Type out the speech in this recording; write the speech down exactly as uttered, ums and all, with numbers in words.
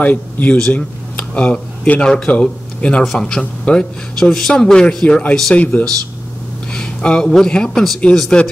Using uh, in our code, in our function, right? So if somewhere here I say this, uh, what happens is that